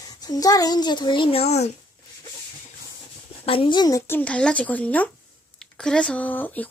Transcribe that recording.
전자레인지에 돌리면 만진 느낌 달라지거든요. 그래서 이거.